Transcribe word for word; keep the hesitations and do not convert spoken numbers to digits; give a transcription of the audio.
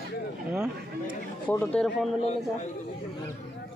Photo तेरे phone में ले ले।